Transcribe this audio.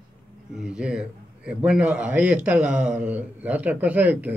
Y bueno, ahí está la otra cosa que.